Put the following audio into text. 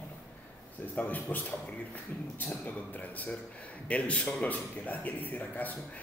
Estaba dispuesto a morir luchando contra el ser, él solo, sin que nadie le hiciera caso.